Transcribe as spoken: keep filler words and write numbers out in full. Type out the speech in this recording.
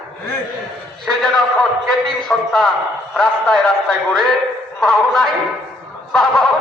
সে যেন এখন এতিম সন্তান রাস্তায় রাস্তায় ঘুরে, মাও নাই বাবাও।